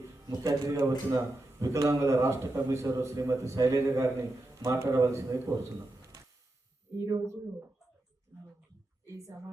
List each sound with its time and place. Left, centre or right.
0.0 s speech: right